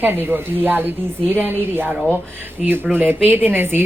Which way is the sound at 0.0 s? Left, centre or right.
Right.